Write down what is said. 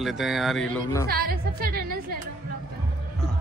लेते हैं यार ये लोग ना। सारे सबसे अटेंडेंस ले लो।